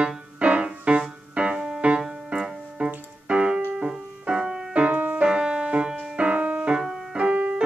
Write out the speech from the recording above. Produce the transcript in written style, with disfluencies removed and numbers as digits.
(no speech)